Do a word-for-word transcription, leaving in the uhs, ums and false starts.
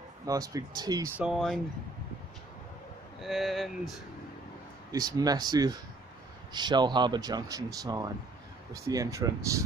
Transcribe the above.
Nice big T sign. And this massive Shellharbour Junction sign with the entrance.